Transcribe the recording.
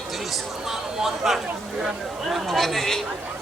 తెలుసుకున్నాను అన్నాడు. అందుకని.